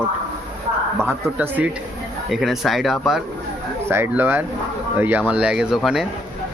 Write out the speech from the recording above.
72টা seat. এখানে side আপার, side lower, ওই যে আমার লাগেজ ওখানে।